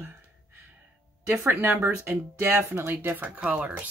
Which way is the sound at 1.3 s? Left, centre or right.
Right.